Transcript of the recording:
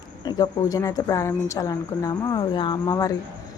ఇక పూజను అయితే ప్రారంభించాలనుకున్నాము. ఇక అమ్మవారి.